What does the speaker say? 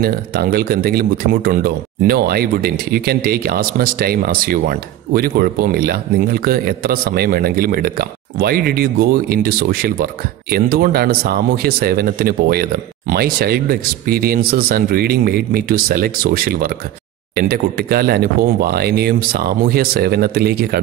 താങ്കൾക്ക് എന്തെങ്കിലും ബുദ്ധിമുട്ടുണ്ടോ? No, I wouldn't. You can take as much time as you want. ഒരു കുഴപ്പവുമില്ല, നിങ്ങൾക്ക് എത്ര സമയം വേണമെങ്കിലും എടുക്കാം. Why did you go into social work? എന്തുകൊണ്ടാണ് സാമൂഹ്യ സേവനത്തിന് പോയത്? My childhood experiences and reading made me to select social work. എന്റെ കുട്ടിക്കാല അനുഭവം വായനയും സാമൂഹ്യ സേവനത്തിലേക്ക്.